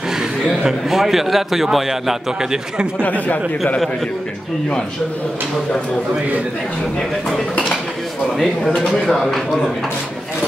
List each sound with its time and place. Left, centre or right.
0.7 s a man's voice: centre
3.0 s speech: left
8.4 s a man's voice: centre